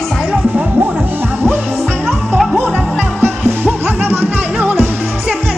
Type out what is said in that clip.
สายลมตัวผู้ดังตามสายลมตัวผู้ดังตามกับผู้ข้างน้ำมันได้นู่นเสียงเงิน